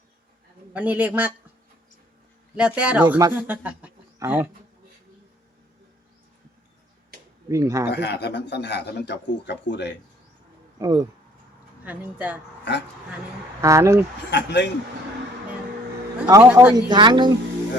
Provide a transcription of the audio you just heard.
วันนี้เลขมัก แล้วแต่ดอก เลขมัก เอา วิ่งหา ถ้าหา ถ้ามันสั้นหา ถ้ามันจับคู่กับคู่ใด เออ 51 จ้ะ ฮะ 51 51 51 แม่น เอาอีกหางหนึ่ง